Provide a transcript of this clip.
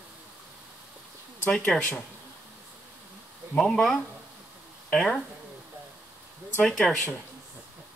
Twee kersen. Mamba, R, twee kersen.